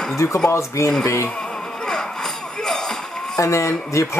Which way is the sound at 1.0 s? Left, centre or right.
Left.